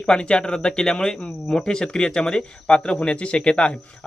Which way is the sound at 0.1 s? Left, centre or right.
Left.